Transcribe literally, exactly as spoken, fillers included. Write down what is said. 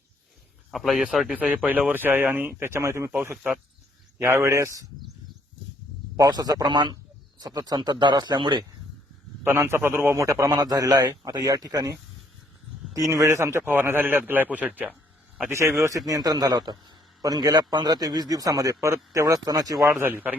आपला S R टीचं हे पहिलं वर्ष आहे आणि त्याच्यामध्ये तुम्ही पाहू शकतात, यावेळेस पावसाचं प्रमाण सतत संततधार असल्यामुळे तणांचा प्रादुर्भाव मोठ्या प्रमाणात झालेला आहे. आता या ठिकाणी तीन वेळेस आमच्या फवारण्या झालेल्या आहेत ग्लायफोसेटच्या. अतिशय व्यवस्थित नियंत्रण झालं होतं, पण गेल्या पंधरा ते वीस दिवसामध्ये परत तेवढ्याच तणाची वाढ झाली, कारण.